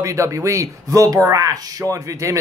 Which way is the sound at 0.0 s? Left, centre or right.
Right.